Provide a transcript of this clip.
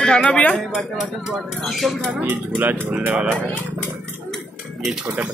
उठाना भैया, ये झूला झूलने वाला है। ये छोटे।